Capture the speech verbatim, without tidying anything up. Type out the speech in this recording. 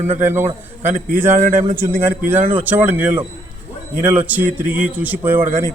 ఉన్న టైంలో కూడా, కానీ పి జానారెడ్డి టైం నుంచి ఉంది. కానీ పి జానారెడ్డి వచ్చేవాడు నీళ్ళలో నీళ్ళలో వచ్చి తిరిగి చూసి పోయేవాడు. కానీ.